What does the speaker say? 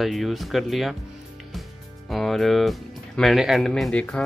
Use कर लिया। और मैंने एंड में देखा।